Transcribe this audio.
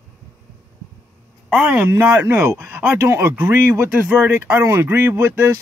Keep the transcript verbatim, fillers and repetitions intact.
I am not, no, I don't agree with this verdict. I don't agree with this.